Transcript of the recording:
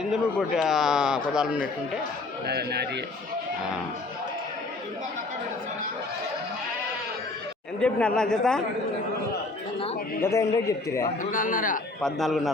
సింధనూరు కుదాలు ఉన్నట్టుంటే. ఎంత చెప్పినారు నా జత? జత ఏం రేట్ చెప్తారా? 14.5.